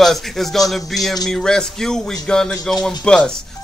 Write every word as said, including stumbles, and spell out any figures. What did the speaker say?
It's gonna be in me rescue. We gonna go and bust.